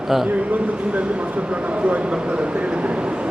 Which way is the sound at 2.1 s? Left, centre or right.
Right.